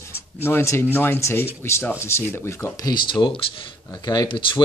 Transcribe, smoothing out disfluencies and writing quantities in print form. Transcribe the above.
1990, we start to see that we've got peace talks, okay,